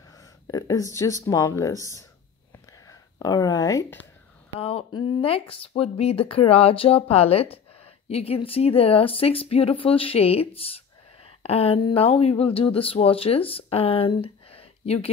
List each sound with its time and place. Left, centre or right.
0.1 s speech: centre